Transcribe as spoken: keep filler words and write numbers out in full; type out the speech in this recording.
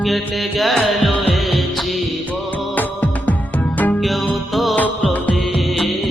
কেটে গেল এ জীবন, কেউ তো প্রদীপ।